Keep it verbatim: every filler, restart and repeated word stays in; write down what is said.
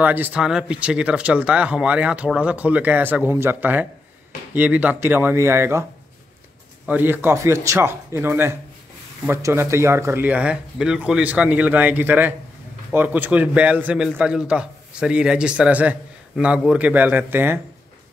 राजस्थान में पीछे की तरफ चलता है, हमारे यहाँ थोड़ा सा खुल के ऐसा घूम जाता है। ये भी दांतीरामा में आएगा। और ये काफ़ी अच्छा इन्होंने बच्चों ने तैयार कर लिया है, बिल्कुल इसका नील गाय की तरह और कुछ कुछ बैल से मिलता जुलता शरीर है, जिस तरह से नागौर के बैल रहते हैं।